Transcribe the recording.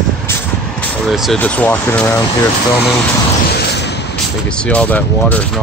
As I said, just walking around here filming. You can see all that water.